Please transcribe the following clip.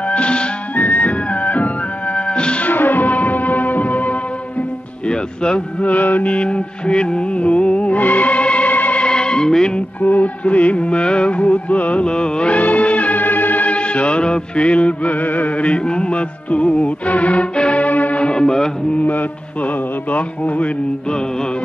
يا سهرانين في النور من كتر ما هو ظلام، شرف البارئ مستور مهما اتفضح وانضام.